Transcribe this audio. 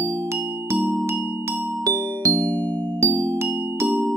(no speech)